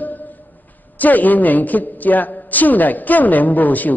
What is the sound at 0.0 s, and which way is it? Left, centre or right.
Music, left.